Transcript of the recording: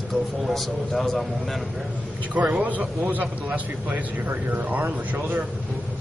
To go forward. So that was our momentum. Jacori, what was up with the last few plays? Did you hurt your arm or shoulder?